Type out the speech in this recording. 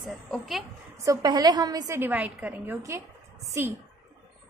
Okay, so पहले हम इसे डिवाइड करेंगे। ओके, सी।